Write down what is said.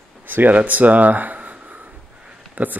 So yeah, that's the